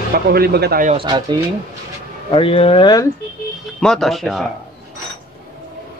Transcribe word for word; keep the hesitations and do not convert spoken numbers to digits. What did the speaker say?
Papuhuli baga tayo sa ating Ariel Motoshop. Motoshop.